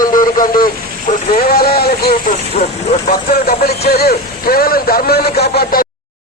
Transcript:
దేనికండి? దేవాలయాలకి భక్తులు డబ్బులు ఇచ్చేది కేవలం ధర్మాన్ని కాపాడటానికి.